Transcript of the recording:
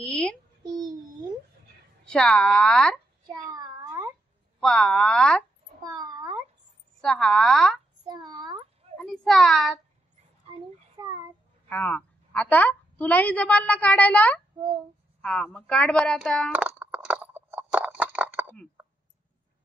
3, 3, 4, 4, 5, 5, 6 6 आणि 7. आणि 7. हा, आता तुलाही जमाल ना काढायला? हो. हा, मग काढ बरं आता.